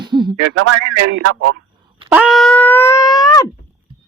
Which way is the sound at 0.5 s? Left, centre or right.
Right.